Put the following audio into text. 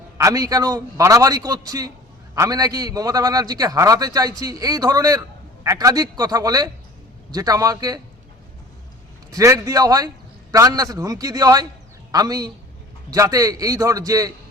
আমি কেন বাড়াবাড়ি করছি, আমি নাকি মমতা ব্যানার্জিকে হারাতে চাইছি, এই ধরনের একাধিক কথা বলে, যেটা আমাকে থ্রেট দেওয়া হয়, প্রাণনাশের হুমকি দেওয়া হয়। আমি যাতে এই যে।